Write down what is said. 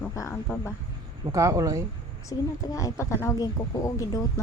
Mukaon pa ba? Mukaon na eh. Sige na taga ay patanaw gyud kuko og gidot na.